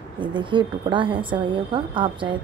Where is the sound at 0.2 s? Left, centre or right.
Centre.